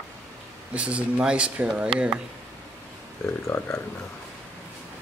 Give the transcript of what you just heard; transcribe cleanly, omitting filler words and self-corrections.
This is a nice pair right here. There we go, I got it now.